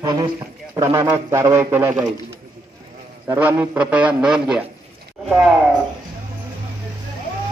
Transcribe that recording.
Police प्रमाणे कारवाई केल्या जाईल. सर्वांनी कृपया नोंद घ्या.